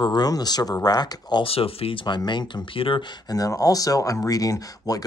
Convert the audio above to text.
Room, the server rack also feeds my main computer. And then also I'm reading what